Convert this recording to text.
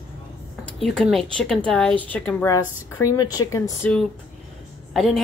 You can make chicken thighs, chicken breasts, cream of chicken soup. I didn't